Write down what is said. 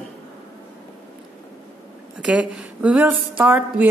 Okay, we will start with.